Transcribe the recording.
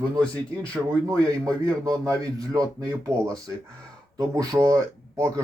Виносить інше, руйнує, ймовірно, навіть взльотні полоси. Тому що поки